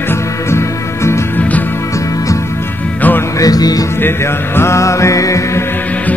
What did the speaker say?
Non resistete al male.